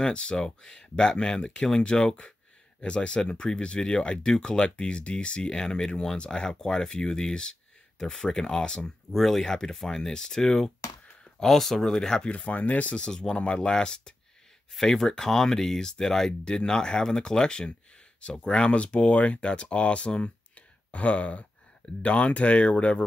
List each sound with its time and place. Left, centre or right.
0.0 s speech: left
9.2 s speech: centre
12.4 s speech: left
12.9 s speech: centre
14.7 s speech: centre; by 23.0 s left